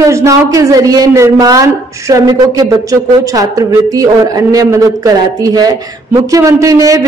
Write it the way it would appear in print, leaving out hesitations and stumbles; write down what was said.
योजनाओं के जरिए निर्माण श्रमिकों के बच्चों को छात्रवृत्ति और अन्य मदद कराती है। मुख्यमंत्री ने।